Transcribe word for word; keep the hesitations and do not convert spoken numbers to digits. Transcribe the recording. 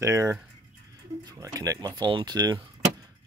There. That's what I connect my phone to.